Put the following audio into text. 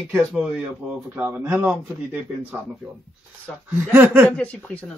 Ikke kaste mig ud i at prøve at forklare, hvad den handler om, fordi det er bind 13 og 14. Så jeg glemte at sige priserne.